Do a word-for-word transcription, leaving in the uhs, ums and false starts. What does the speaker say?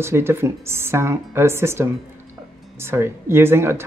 Totally different sound uh, system. Sorry, using a